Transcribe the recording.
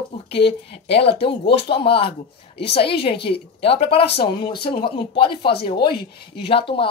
Porque ela tem um gosto amargo. Isso aí, gente, é uma preparação. Você não pode fazer hoje e já tomar.